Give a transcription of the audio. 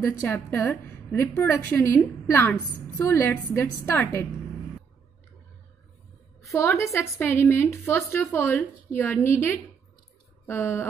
The chapter Reproduction in Plants. So let's get started. For this experiment, first of all, you are needed a